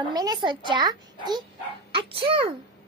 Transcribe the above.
Mummy ने सोचा कि अच्छा।